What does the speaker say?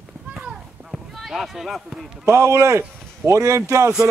Lasă, lasă de aici. Paule, orientează-l.